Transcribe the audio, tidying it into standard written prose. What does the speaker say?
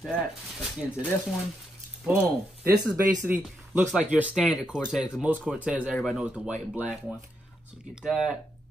That. Let's get into this one. Boom. This is basically looks like your standard Cortez, because most Cortez, everybody knows the white and black one. So get that.